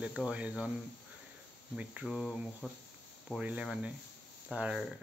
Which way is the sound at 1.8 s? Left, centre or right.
Right.